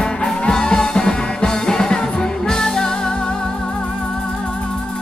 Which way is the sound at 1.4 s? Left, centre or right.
Centre.